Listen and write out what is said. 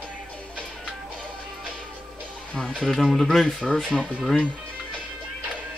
I could have done with the blue first, not the green.